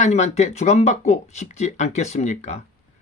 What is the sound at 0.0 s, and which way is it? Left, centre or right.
Speech, left.